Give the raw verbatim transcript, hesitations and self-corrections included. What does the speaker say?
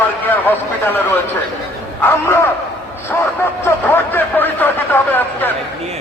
Care হসপিটালে রয়েছে। আমরা সর্বোচ্চ ধৈর্যের পরিচয় দিতে হবে আজকে।